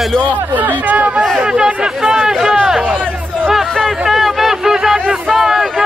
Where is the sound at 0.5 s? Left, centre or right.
Right.